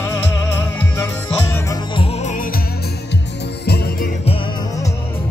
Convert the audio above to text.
Сабырлы.